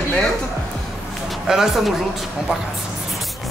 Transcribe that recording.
É, nós estamos juntos, vamos pra casa.